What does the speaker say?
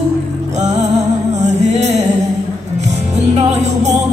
Are here, and all you want.